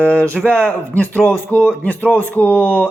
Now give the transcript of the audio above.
Живе в Дністровську. Дністровську.